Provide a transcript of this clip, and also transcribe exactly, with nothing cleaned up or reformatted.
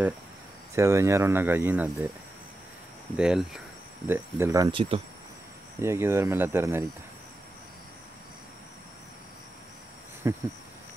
Se adueñaron las gallinas de, de él, de, del ranchito. Y aquí duerme la ternerita.